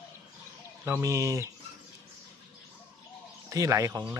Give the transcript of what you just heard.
เรามี ที่ไหลของ